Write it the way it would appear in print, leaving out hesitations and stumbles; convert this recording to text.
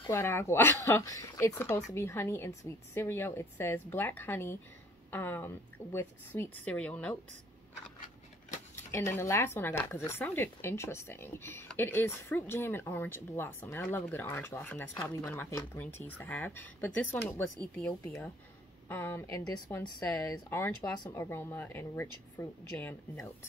Guaragua. It's supposed to be honey and sweet cereal. It says black honey with sweet cereal notes. And then the last one I got, because it sounded interesting, it is fruit jam and orange blossom. And I love a good orange blossom. That's probably one of my favorite green teas to have. But this one was Ethiopia. And this one says orange blossom aroma and rich fruit jam notes.